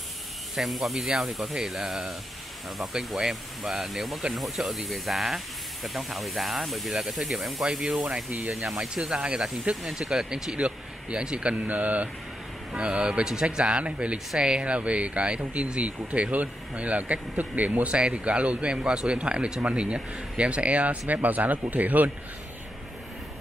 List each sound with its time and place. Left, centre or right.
0.6 s speech: centre
3.2 s speech: centre
7.7 s speech: centre
8.3 s speech: right
8.8 s a man's voice: right
10.6 s speech: right
11.5 s speech: right
12.7 s a man's voice: right
13.2 s a man's voice: centre; by 17.9 s right
17.9 s a man's voice: right